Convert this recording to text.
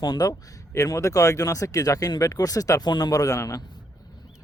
Phone দাও। এর মধ্যে কয়েকজন আছে কে যাকে ইনভাইট করছে তার ফোন নাম্বারও জানে না।